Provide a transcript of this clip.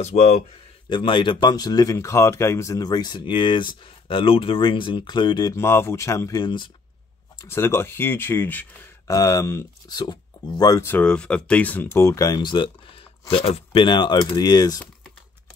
As well. They've made a bunch of living card games in the recent years, Lord of the Rings included, Marvel Champions. So they've got a huge, huge sort of rota of decent board games that have been out over the years.